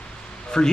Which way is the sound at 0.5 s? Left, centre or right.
Centre.